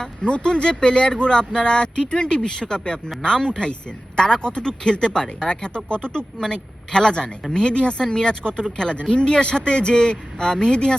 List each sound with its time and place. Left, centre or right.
0.2 s speech: left
2.3 s speech: left